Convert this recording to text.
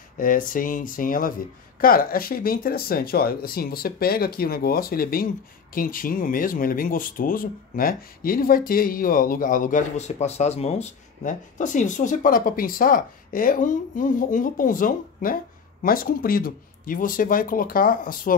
Sem ela ver. Cara, achei bem interessante, ó, assim, você pega aqui o negócio, ele é bem quentinho mesmo, ele é bem gostoso, né? E ele vai ter aí, ó, lugar de você passar as mãos, né? Então, assim, se você parar pra pensar, é um roupãozão, né? Mais comprido. E você vai colocar a sua